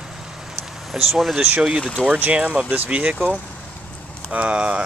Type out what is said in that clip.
I just wanted to show you the door jamb of this vehicle.